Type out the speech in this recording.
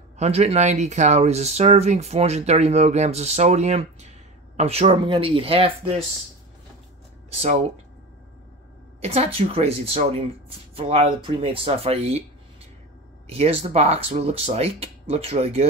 190 calories a serving, 430 milligrams of sodium. I'm sure I'm going to eat half this. So it's not too crazy sodium for a lot of the pre-made stuff I eat. Here's the box, what it looks like. Looks really good.